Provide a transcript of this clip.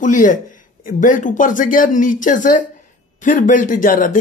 पुली है, बेल्ट ऊपर से गया, नीचे से फिर बेल्ट जा रहा है।